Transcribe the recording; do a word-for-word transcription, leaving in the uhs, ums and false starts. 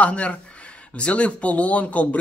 Вагнер взяли в полон комбрига.